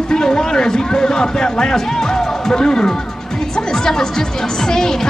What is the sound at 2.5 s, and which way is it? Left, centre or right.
Speech, left.